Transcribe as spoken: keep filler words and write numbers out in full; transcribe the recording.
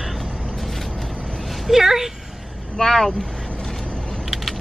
Here. Wow.